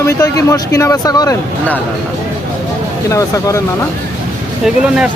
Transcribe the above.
নিয়মিতই কি মোষ কিনা বেচা করেন? না না না, কিনা বেচা করেন না? না, এগুলো।